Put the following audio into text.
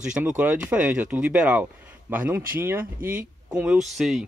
O sistema do Corolla é diferente, é tudo liberal, mas não tinha. E como eu sei.